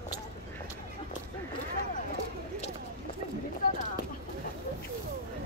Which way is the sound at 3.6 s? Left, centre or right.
Left.